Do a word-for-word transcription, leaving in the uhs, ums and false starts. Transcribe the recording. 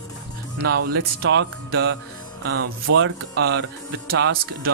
Now let's talk the uh, work or the task done.